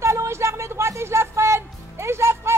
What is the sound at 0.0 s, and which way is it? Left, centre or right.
Music, right.